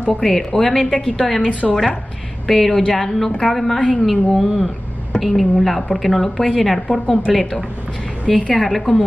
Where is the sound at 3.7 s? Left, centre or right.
Left.